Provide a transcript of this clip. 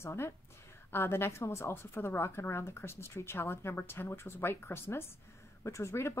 On it. The next one was also for the Rockin' Around the Christmas Tree Challenge number 10, which was White Christmas, which was read a book.